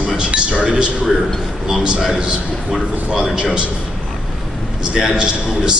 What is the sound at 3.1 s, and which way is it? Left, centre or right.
Speech, right.